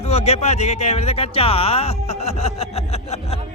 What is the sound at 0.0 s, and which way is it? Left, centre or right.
Speech, left.